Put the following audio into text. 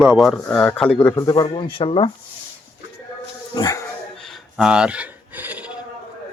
আবার খালি করে ফেলতে পারবো ইনশাল্লাহ। আর।